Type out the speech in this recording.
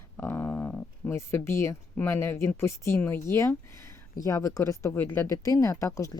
Ми собі, у мене він постійно є. Я використовую для дитини, а також для